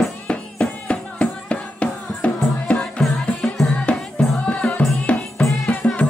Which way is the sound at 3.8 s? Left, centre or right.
Centre.